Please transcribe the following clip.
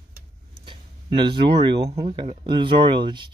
Nazuriel, look at it. Nazuriel is